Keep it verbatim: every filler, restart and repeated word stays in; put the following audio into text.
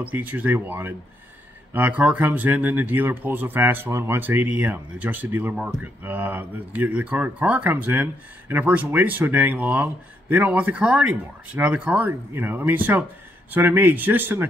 The features they wanted. Uh, car comes in, then the dealer pulls a fast one, wants A D M, adjusted dealer market. Uh, the, the car, car comes in, and a person waited so dang long, they don't want the car anymore. So now the car, you know, I mean, so, so to me, just in the